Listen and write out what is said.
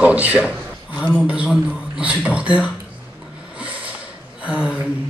Différent. Vraiment besoin de nos supporters.